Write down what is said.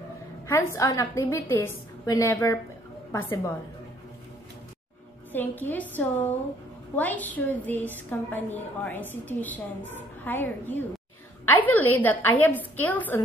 Hands-on activities whenever possible. Thank you. So, why should this company or institutions hire you? I believe that I have skills and